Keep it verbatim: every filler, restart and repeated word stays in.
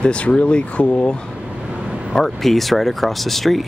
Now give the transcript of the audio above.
This really cool art piece right across the street.